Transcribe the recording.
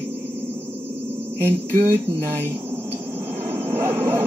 And good night.